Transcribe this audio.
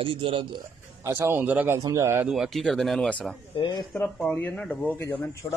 جی ذرا، اچھا، ہن ذرا گل سمجھا توں، کی کردے نیں ایہنوں ایس طرح؟ ایہہ اس طرح پانی نا ڈبو کے جاندے نیں، چھوٹا۔